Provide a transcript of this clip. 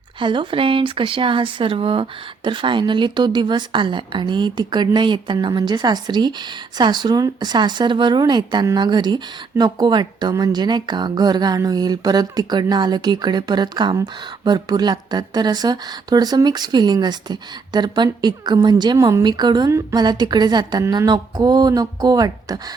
Hello friends, कसे आहात सर्व? तर फायनली तो दिवस आला आहे आणि तिकडनं येताना म्हणजे सासरवरून येताना घरी नको वाटतं, म्हणजे नाही का घर घाण होईल, परत तिकडनं आलं की इकडे परत काम भरपूर लागतात, तर असं थोडंसं मिक्स फिलिंग असते. तर पण म्हणजे मम्मीकडून मला तिकडे जाताना नको नको वाटतं.